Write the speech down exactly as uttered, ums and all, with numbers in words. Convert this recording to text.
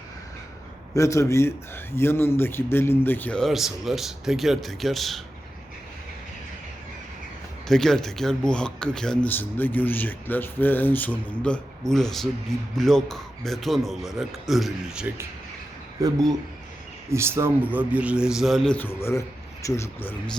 Ve tabii yanındaki, belindeki arsalar teker teker teker teker bu hakkı kendisinde görecekler ve en sonunda burası bir blok beton olarak örülecek ve bu İstanbul'a bir rezalet olarak çocuklarımıza.